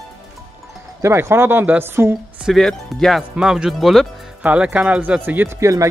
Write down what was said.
Demak, xonadonda suv, svet, gaz mavjud bo'lib, hali kanalizatsiya yetib kelmagan.